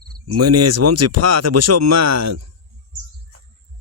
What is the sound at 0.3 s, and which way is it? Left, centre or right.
Speech, right.